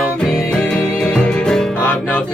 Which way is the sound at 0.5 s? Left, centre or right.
Left.